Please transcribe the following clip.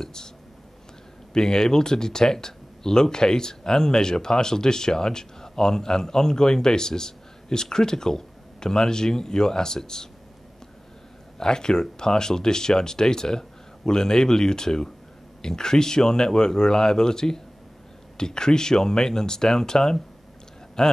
Being able to detect, locate and measure partial discharge on an ongoing basis is critical to managing your assets. Accurate partial discharge data will enable you to increase your network reliability, decrease your maintenance downtime,